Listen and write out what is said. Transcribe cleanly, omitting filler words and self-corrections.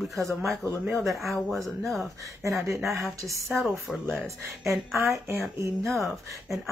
Because of Michael Lamel that I was enough and I did not have to settle for less, and I am enough, and